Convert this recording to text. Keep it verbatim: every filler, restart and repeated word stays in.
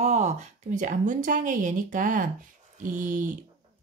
그럼 이제 앞문장의 예니까 이.